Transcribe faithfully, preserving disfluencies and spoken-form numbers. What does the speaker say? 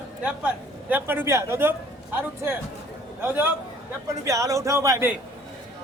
ત્રેપન, ત્રેપન રૂપિયા. રોદો સારું જ છે. રોદો ત્રેપન રૂપિયા. હાલો, ઉઠાવો ભાઈ બે.